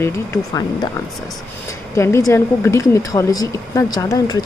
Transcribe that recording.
Ready to find the answers. Candy Jain को Greek mythology इतना ज़्यादा।